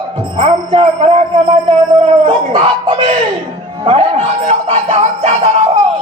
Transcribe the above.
आमच्या पराक्रमाच्या जोरावर. चुकतात तुम्ही. हे मिळवतात ते आमच्या जोरावर.